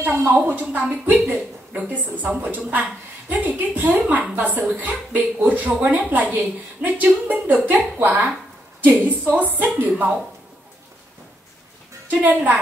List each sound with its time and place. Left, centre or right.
0.0 s a woman's voice: right
8.9 s a woman's voice: left
9.4 s speech: right
12.1 s speech: right